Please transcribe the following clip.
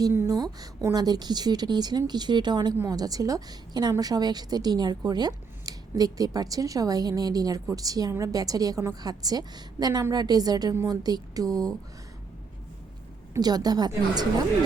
ভিন্ন ওনাদের খিচুড়িটা নিয়েছিলাম, খিচুড়িটা অনেক মজা ছিল। এখানে আমরা সবাই একসাথে ডিনার করে দেখতেই পাচ্ছেন সবাই এখানে ডিনার করছি আমরা, বেচারি এখনও খাচ্ছে। দেন আমরা ডেজার্টের মধ্যে একটু জর্দা ভাত নিয়েছিলাম।